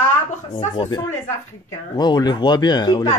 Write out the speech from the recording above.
Ça, ce sont les Africains. Ouais, on les voit bien. Qui On les